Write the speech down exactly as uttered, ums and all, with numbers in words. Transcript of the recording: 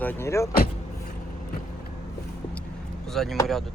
Задній ряд. По задньому ряду.